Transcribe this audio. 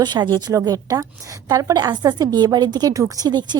সাজিয়েছিল গেটটা। তারপরে আস্তে আস্তে বিয়ে বাড়ির দিকে ঢুকছি, দেখছি।